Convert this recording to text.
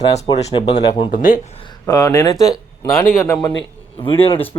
Transportation ఇబ్బంది లేకుండా ఉంటుంది. నేనైతే నాని గారి నెంబర్ని వీడియోలో డిస్ప్లే.